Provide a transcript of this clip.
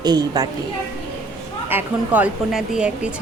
এই বাটে। এখন কল্পনা দিয়ে একটি।